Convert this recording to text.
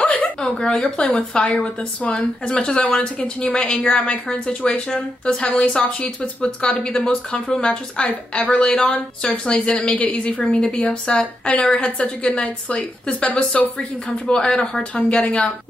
Oh girl, you're playing with fire with this one. As much as I wanted to continue my anger at my current situation, those heavenly soft sheets with what's got to be the most comfortable mattress I've ever laid on certainly didn't make it easy for me to be upset. I've never had such a good night's sleep. This bed was so freaking comfortable, I had a hard time getting up.